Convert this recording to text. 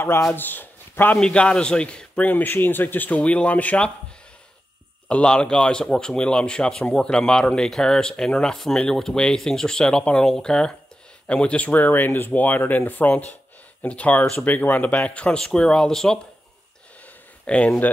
Rods. Problem you got is like bringing machines like this to a wheel alignment shop. A lot of guys that works in wheel alignment shops from working on modern day cars, and they're not familiar with the way things are set up on an old car. And with this rear end is wider than the front, and the tires are bigger on the back, trying to square all this up. And